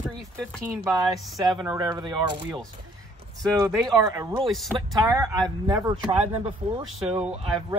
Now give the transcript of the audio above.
15 by 7 or whatever they are wheels. So they are a really slick tire. I've never tried them before, so I've read